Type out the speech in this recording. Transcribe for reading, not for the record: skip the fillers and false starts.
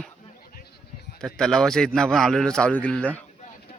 त्या तलावाच्या इथनं आपण आलेलो, चालू केलेलं.